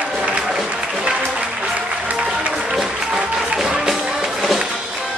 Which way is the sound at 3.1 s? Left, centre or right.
Centre.